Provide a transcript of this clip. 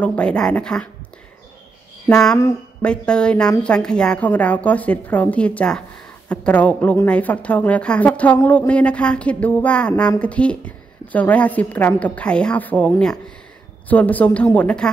ลงไปได้นะคะ น้ำใบเตยน้ำสังขยาของเราก็เสร็จพร้อมที่จะ กรอกลงในฟักทองแล้วค่ะฟักทองลูกนี้นะคะคิดดูว่าน้ำกะทิ250 กรัมกับไข่5 ฟองเนี่ย ส่วนผสมทั้งหมดนะคะ